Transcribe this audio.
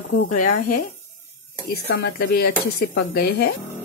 हो गया है, इसका मतलब ये अच्छे से पक गए हैं।